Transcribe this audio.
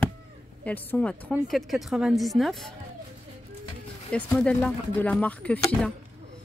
Elles sont à 34,99 €. Il y a ce modèle-là de la marque Fila.